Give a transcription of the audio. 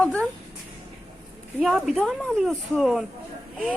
Aldın? Ya bir daha mı alıyorsun?